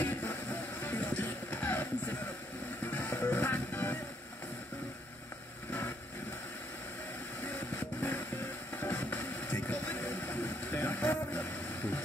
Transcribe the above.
Take.